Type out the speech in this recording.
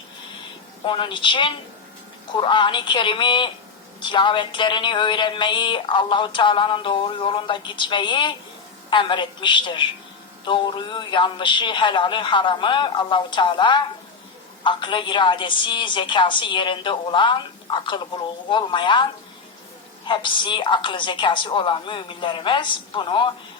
Onun için Kur'an-ı Kerim'i tilavetlerini öğrenmeyi, Allahu Teala'nın doğru yolunda gitmeyi emretmiştir. Doğruyu, yanlışı, helali, haramı Allahu Teala aklı, iradesi, zekası yerinde olan, akıl buluğu olmayan, hepsi aklı zekası olan müminlerimiz bunu.